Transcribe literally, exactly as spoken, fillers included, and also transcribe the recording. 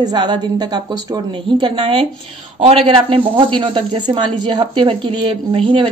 ज़्यादा दिन तक आपको स्टोर नहीं करना है। और अगर आपने बहुत दिनों तक, जैसे मान लीजिए हफ्ते भर के लिए, महीने भर।